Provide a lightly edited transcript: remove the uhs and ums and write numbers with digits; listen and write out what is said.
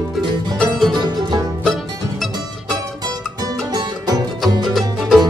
(no speech)